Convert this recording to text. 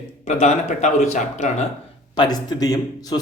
പ്രധാനപ്പെട്ട ഒരു ചാപ്റ്ററാണ് പരിസ്ഥിതിയും.